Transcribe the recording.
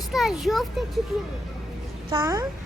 Жовте чи біле? Так?